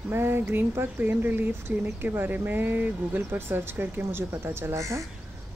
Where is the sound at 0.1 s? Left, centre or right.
Right.